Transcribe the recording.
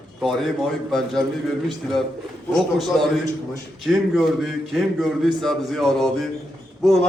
Tarihi mavi pençemli vermiştiler. O kuşları çıkmış. Kim gördü, kim gördüyse bizi aradı. Bu.